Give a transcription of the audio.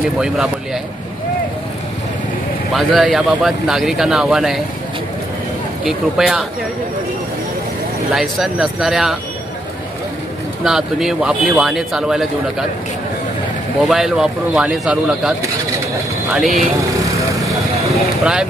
मोहीम राबवली आहे. माझं याबाबत नागरिकांना आव्हान आहे की कृपया लायसन नसणाऱ्या ना तुम्ही आपली वाहने चालवायला देऊ नका, मोबाईल वापरून वाहने चालवू नका आणि प्राईम.